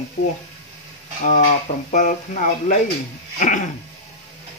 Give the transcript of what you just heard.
ពោះ7ថ្នោតលៃ។